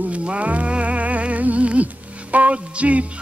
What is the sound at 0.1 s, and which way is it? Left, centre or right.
Music, right.